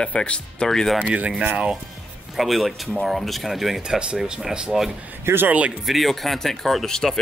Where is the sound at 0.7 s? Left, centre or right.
Centre.